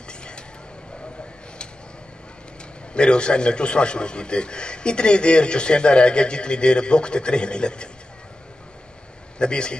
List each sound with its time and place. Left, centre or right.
2.9 s a man's voice: left
9.4 s a man's voice: left